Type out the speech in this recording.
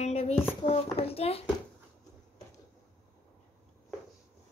And अभी इसको खोलते हैं।